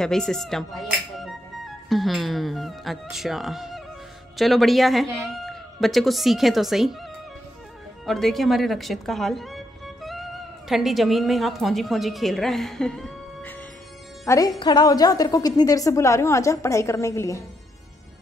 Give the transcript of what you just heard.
है भाई सिस्टम। अच्छा चलो बढ़िया है, बच्चे कुछ सीखें तो सही। और देखिए हमारे रक्षित का हाल, ठंडी ज़मीन में यहाँ फौजी फौजी खेल रहा है। अरे खड़ा हो जा, तेरे को कितनी देर से बुला रही हूँ, आजा पढ़ाई करने के लिए।